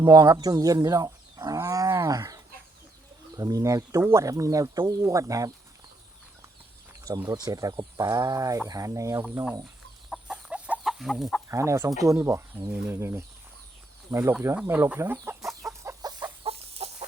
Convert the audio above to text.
มองครับช่วงเย็นพี่น้อง เพื่อมีแนวจวดครับมีแนวจวดนะครับ สมรสเสร็จแล้วก็ไป หาแนวพี่น้อง นี่หาแนวสองตัวนี่บ่นี่นี่นี่นี่ ไม่หลบใช่ไหมไม่หลบใช่ไหม